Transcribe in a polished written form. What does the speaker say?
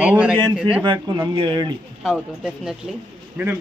ಅವ್ರಿಗೆ ಏನು ಫೀಡ್ಬ್ಯಾಕ್ ನಮಗೆ ಹೇಳಿ. ಹೌದು, ಡೆಫಿನೆಟ್ಲಿ. ಮೇಡಮ್.